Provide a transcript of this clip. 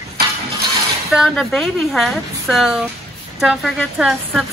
Found a baby head, so don't forget to subscribe.